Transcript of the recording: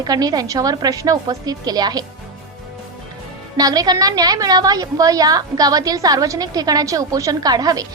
नागरिकांनी त्यांच्यावर प्रश्न उपस्थित केले आहे. नागरिकांना न्याय मिळावा व या गावातील सार्वजनिक ठिकाणाचे उपोषण काढावे.